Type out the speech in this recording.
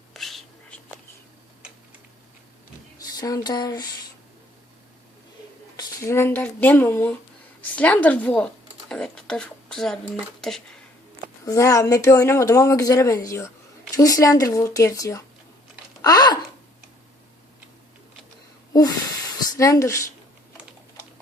Slender. Slender Demo mu? Slender World. Evet, bu da çok güzel bir map'tir. Veya map'i oynamadım ama güzele benziyor. Çünkü Slender World yazıyor. Aa! Uf, Slender.